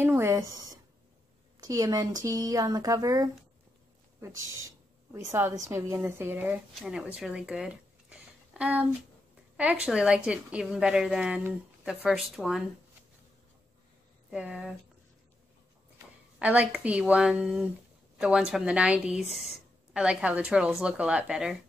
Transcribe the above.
With TMNT on the cover, which we saw this movie in the theater and it was really good. I actually liked it even better than the first one. I like the ones from the 90s. I like how the turtles look a lot better.